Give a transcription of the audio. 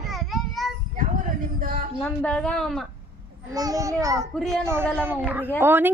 ನಮ್ ಬೆಳಗಾವಮ್ಮ. ಅಲ್ಲಿಂದ ಇಲ್ಲಿ ಕುರಿ ಏನು ಹೋಗಲ್ಲಮ್ಮ ಊರಿಗೆ. ಓ.